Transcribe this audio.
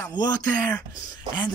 Water and